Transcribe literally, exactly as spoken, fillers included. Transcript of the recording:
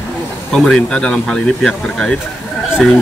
Pemerintah dalam hal ini pihak terkait sehingga.